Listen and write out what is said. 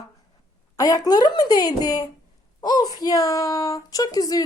Ayaklarım mı değdi? Of ya, çok üzüldüm.